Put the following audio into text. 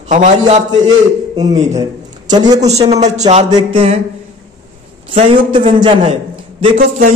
हमारी आपसे ये उम्मीद है। चलिए क्वेश्चन नंबर 4 देखते हैं। संयुक्त व्यंजन है। देखो।